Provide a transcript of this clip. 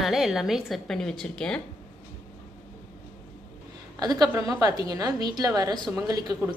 அதனால் எல்லாமே செட் பண்ணி வச்சுருக்கேன். அதுக்கப்புறமா பார்த்தீங்கன்னா வீட்டில் வர சுமங்கலிக்கு.